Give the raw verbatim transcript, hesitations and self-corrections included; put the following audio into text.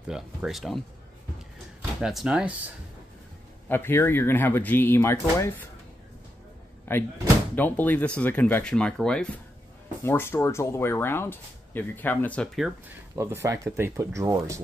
The Greystone. That's nice. Up here, you're gonna have a G E microwave. I don't believe this is a convection microwave. More storage all the way around. You have your cabinets up here. Love the fact that they put drawers.